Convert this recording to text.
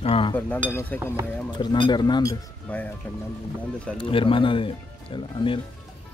Ah. Fernando, no sé cómo se llama. Fernanda Hernández. Vaya, Fernando Hernández, saludos. Hermana de la Daniela.